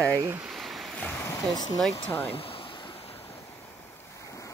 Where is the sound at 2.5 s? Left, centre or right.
Left.